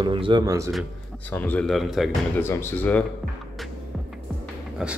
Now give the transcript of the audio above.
Öncə mənzilin sanuzellərini təqdim edəcəm sizə.